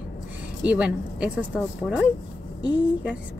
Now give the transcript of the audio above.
Y bueno, eso es todo por hoy. Y gracias.